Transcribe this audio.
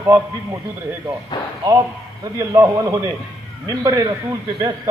पाक भी मौजूद रहेगा। आप रज़ी अल्लाह अन्हु ने मिंबर रसूल पे बैठ।